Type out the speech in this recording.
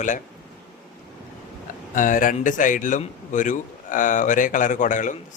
രണ്ട് സൈഡിലും ഒരേ കളർ കുടകളും.